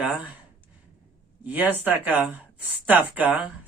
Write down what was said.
Jest taka wstawka.